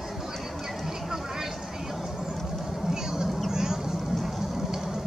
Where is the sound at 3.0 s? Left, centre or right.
Centre.